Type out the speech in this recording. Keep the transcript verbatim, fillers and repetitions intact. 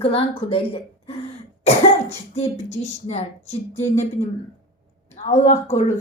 Yıkılan kuleler, ciddi bir dişler, ciddi ne bileyim, Allah korusun.